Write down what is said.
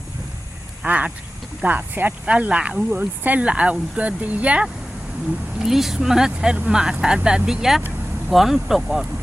আর গাছে একটা লাউ হয়েছে, লাউটা দিয়া ইলিশ মাছের মাথাটা দিয়া ঘন্ট করব।